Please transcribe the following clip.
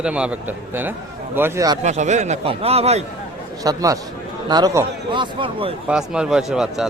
মাপ একটা, তাই না? বয়সে 8 মাস হবে না কম? না ভাই। 7 মাস না আরো কম? 5 মাস বয়স। 5 মাস বয়সের বাচ্চা।